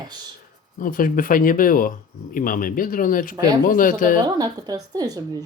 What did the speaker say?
No coś by fajnie było. I mamy Biedroneczkę, Bo ja jestem monetę. zadowolona, tylko teraz ty, żebyś.